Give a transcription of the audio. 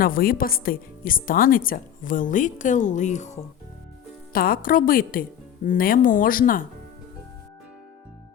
Випасти і станеться велике лихо. Так робити не можна.